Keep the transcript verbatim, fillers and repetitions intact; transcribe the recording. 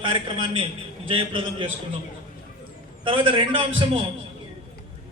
కార్యక్రమాన్ని జయప్రదం చేసుకుందాం. తర్వాత రెండో అంశము.